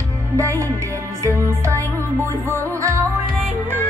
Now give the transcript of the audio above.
Đây miền rừng xanh bụi vương áo lính.